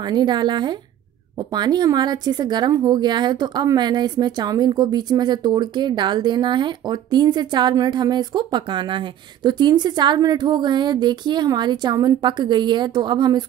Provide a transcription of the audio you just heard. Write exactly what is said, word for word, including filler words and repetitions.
पानी डाला है और पानी हमारा अच्छे से गर्म हो गया है। तो अब मैंने इसमें चाउमीन को बीच में से तोड़ के डाल देना है और तीन से चार मिनट हमें इसको पकाना है। तो तीन से चार मिनट हो गए हैं, देखिए हमारी चाउमीन पक गई है। तो अब हम इसको